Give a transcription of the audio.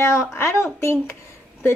Now, I don't think the